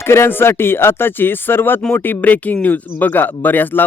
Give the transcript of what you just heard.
शेतकऱ्यांसाठी आताची सर्वात मोठी ब्रेकिंग न्यूज बघा. बऱ्याच.